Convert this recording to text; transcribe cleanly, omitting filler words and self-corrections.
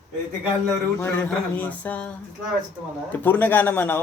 ते गाणं उठ. हमेशा. लावायचं तुम्हाला. ते पूर्ण गाणं म्हणा.